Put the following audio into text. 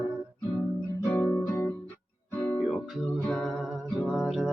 Yokluğuna duvarlar.